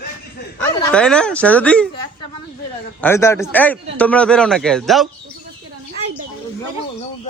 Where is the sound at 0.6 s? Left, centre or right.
Centre.